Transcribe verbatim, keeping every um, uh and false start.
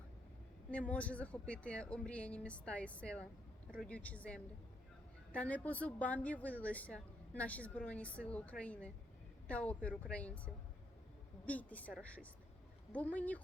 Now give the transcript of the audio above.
Не може захопити омріяні міста і села, родючі землі. Та не по зубам їй видалися наші Збройні сили України та опір українців. Бійтеся, рашисти, бо ми ніколи.